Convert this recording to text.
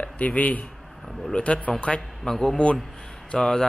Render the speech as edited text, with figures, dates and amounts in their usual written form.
TV, bộ nội thất phòng khách bằng gỗ mun do gia.